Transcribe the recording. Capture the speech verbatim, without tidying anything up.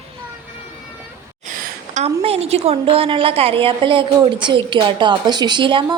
അമ്മ എനിക്ക് കൊണ്ടുപോകാനുള്ള കറിവേപ്പിലയൊക്കെ ഒടിച്ച് വെക്കുക കേട്ടോ. അപ്പോൾ സുശീലാമ്മ.